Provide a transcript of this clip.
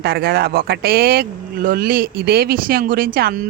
కదా, ఒకటే లొల్లి ఇదే విషయం గురించి.